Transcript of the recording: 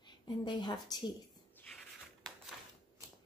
And they have teeth.